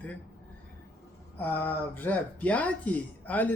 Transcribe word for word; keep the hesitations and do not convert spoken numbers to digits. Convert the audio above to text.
А вже в п'ятій Алі.